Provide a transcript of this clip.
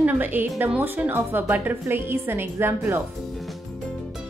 Number 8. The motion of a butterfly is an example of.